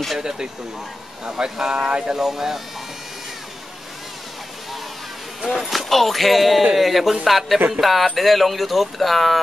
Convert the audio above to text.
จะตุยตุยๆคอยทายจะลงแล้ว โอเค อย่าเพิ่งตัดอย่าเพิ่งตัดเดี๋ยวได้ลง YouTube.